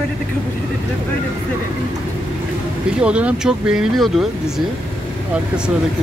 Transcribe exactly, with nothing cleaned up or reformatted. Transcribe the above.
Böyle de kabul edebilirim. Böyle bir sebebi. Peki o dönem çok beğeniliyordu dizi. Arka sıradaki.